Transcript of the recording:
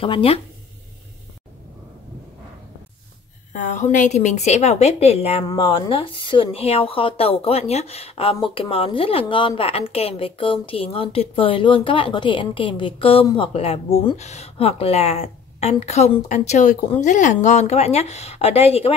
Các bạn nhé. Hôm nay thì mình sẽ vào bếp để làm món sườn heo kho tàu các bạn nhé. Một cái món rất là ngon và ăn kèm với cơm thì ngon tuyệt vời luôn. Các bạn có thể ăn kèm với cơm hoặc là bún hoặc là ăn không, ăn chơi cũng rất là ngon các bạn nhé. Ở đây thì các bạn.